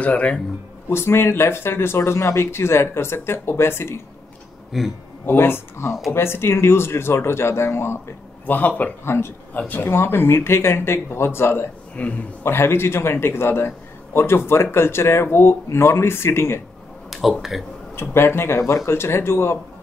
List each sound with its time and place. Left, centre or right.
0.0 s speech: left
0.8 s a man's voice: left
4.7 s speech: centre
5.2 s a man's voice: left
8.5 s speech: left
9.0 s a man's voice: left
9.5 s speech: left
9.8 s a man's voice: left
11.9 s a man's voice: left
12.4 s a man's voice: left
17.1 s speech: centre
18.1 s a man's voice: left